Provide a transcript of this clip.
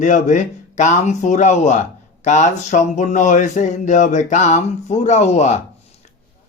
হবে কাম ফুরা হুয়া। কাজ সম্পূর্ণ হয়েছে হিন্দি হবে কাম ফুরা হুয়া।